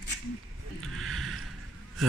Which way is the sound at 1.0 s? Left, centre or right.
Centre.